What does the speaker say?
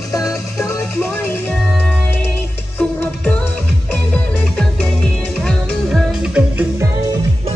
Tập tốt mỗi ngày, cùng học tốt, thế giới mai sau sẽ yên ấm hơn, cùng chung tay.